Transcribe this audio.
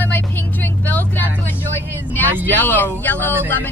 My pink drink. Bill's going to have to enjoy his nasty yellow lemonade.